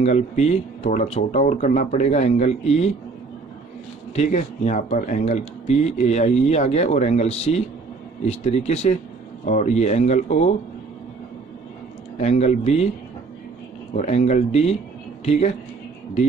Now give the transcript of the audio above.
Angle P थोड़ा छोटा और करना पड़ेगा, एंगल E, ठीक है, यहाँ पर एंगल PAIE आ गया और एंगल C इस तरीके से, और ये angle O, angle B और एंगल D, ठीक है, D।